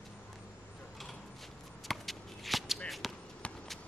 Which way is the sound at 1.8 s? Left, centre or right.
Centre.